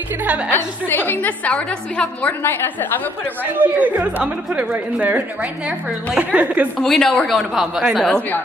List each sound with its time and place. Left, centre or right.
0.2 s a woman's voice: right
0.5 s a woman's voice: left
1.5 s a woman's voice: centre
2.4 s a woman's voice: left
3.5 s speech: right
6.8 s a woman's voice: centre